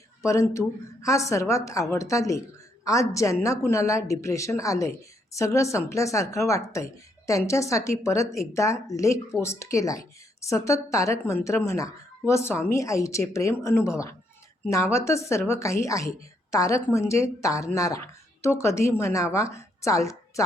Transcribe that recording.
परंतु हा सर्वात आवडता लेख. आज ज्यांना कुणाला डिप्रेशन आलंय, सगळं संपल्यासारखं वाटतंय, त्यांच्यासाठी परत एकदा लेख पोस्ट केलाय. सतत तारक मंत्र म्हणा व स्वामी आईचे प्रेम अनुभवा. नावातच सर्व काही आहे. तारक म्हणजे तारणारा. तो कधी म्हणावा.